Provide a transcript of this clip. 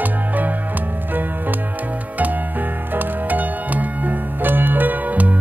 (no speech)